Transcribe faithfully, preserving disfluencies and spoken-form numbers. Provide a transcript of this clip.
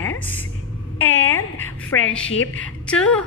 And friendship to.